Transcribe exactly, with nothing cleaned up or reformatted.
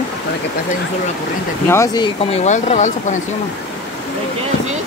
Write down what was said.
Para que pase de un solo la corriente aquí. No, sí, como igual el rebalsa por encima. ¿De qué decís?